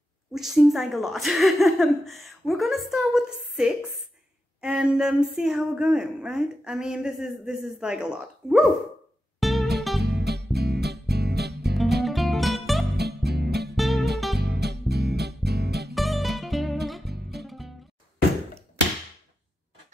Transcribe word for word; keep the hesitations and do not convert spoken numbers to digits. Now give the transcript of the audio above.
Which seems like a lot. We're gonna start with six and um, see how we're going, right? I mean, this is, this is like a lot. Woo!